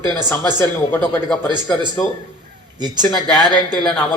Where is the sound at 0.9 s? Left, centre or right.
Centre.